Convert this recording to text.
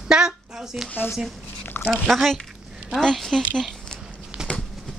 得。兜先，兜先，落去。嚟。